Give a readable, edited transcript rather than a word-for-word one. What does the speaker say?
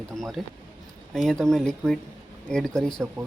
તમારે. અહીંયા તમે લિક્વિડ એડ કરી શકો.